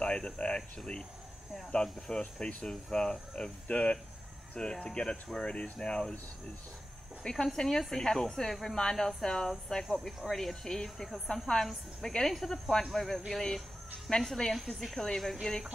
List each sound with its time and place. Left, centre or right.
0.0 s speech: left
1.7 s speech: centre
7.4 s speech: centre